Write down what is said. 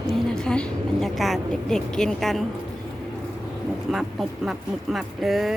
นี่นะคะ บรรยากาศเด็กๆกินกัน หมุบหมับหมุบหมับหมุบหมับเล